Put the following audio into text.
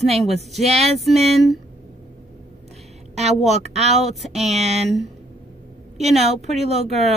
Name was Jasmine. I walk out and, you know, pretty little girl.